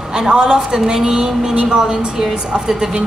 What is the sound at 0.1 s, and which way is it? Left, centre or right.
A woman's voice, centre.